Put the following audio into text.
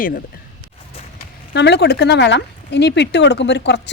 ചെയ്യുന്നത്. നമ്മൾ കൊടുക്കുന്ന വളം ഇനി ഇട്ട് കൊടുക്കുമ്പോൾ ഒരു കുറച്ച്.